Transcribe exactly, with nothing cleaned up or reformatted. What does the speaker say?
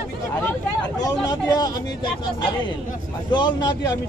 জল না দিয়ে আমি যাইতাম না, জল না দিয়ে আমি।